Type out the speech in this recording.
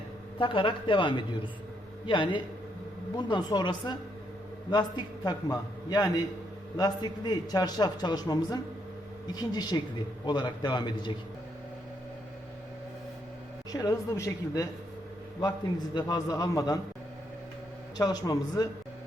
Takarak devam ediyoruz. Yani bundan sonrası lastik takma, yani lastikli çarşaf çalışmamızın ikinci şekli olarak devam edecek. Şöyle hızlı bir şekilde vaktinizi de fazla almadan çalışmamızı.